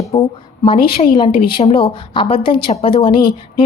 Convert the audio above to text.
చెప్పు, మనీష ఇలాంటి విషయంలో అబద్ధం చెప్పదు అని.